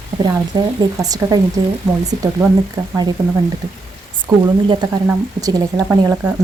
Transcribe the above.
അപ്പോൾ രാവിലത്തെ ബ്രേക്ക്ഫാസ്റ്റൊക്കെ കഴിഞ്ഞിട്ട് മോളിൽ സിറ്റൗട്ടിൽ വന്ന് നിൽക്കുക, മഴയൊക്കെ ഒന്ന് കണ്ടിട്ട്. സ്കൂളൊന്നും ഇല്ലാത്ത കാരണം ഉച്ചയ്ക്കിലേക്കുള്ള പണികളൊക്കെ.